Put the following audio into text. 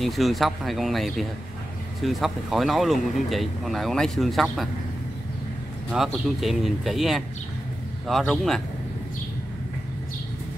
Nhưng xương sóc hai con này thì xương sóc thì khỏi nói luôn cô chú chị. Con này con lấy xương sóc nè. Đó cô chú chị mình nhìn kỹ ha. Đó rúng nè.